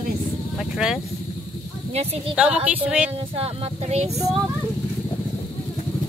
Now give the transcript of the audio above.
Matres? Nya si Tita Tao mo kiswit. Ano sa matres.